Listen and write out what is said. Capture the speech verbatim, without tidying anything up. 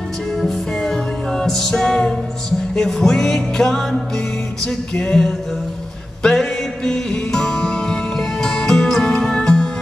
To fill your sails if we can't be together, baby.